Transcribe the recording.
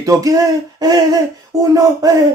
Toki, uno.